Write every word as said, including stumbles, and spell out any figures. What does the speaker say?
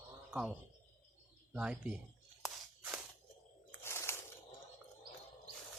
เก่า หลายปี